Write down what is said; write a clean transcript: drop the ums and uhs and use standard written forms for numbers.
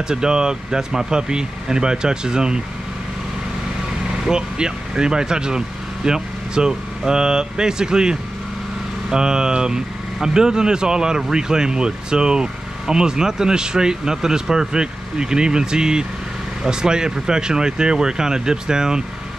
That's a dog. That's my puppy. Anybody touches him, well, yeah, anybody touches him, yep. So basically, I'm building this all out of reclaimed wood. So almost nothing is straight, nothing is perfect. You can even see a slight imperfection right there where it kind of dips down.